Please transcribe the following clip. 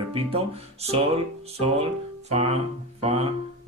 Repito, sol, sol, fa, fa,